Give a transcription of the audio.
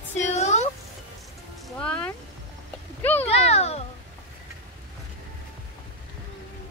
2, 1, go! Go!